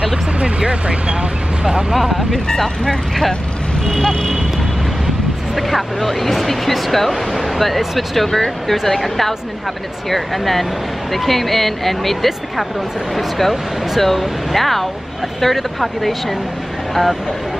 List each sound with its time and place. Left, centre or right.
0.4 s speech: right
2.0 s speech: centre
2.4 s speech: centre
5.6 s speech: centre